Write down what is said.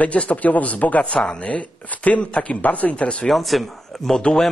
Będzie stopniowo wzbogacany, w tym takim bardzo interesującym modułem.